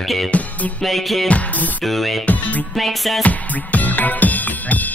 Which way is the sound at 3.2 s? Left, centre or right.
Left.